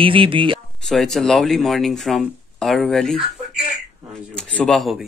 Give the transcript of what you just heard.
TVB. So it's a lovely morning from Aru Valley. सुबह हो गई।